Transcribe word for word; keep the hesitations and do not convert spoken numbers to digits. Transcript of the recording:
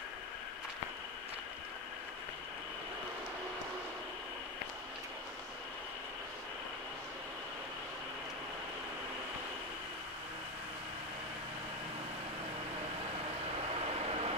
(no speech)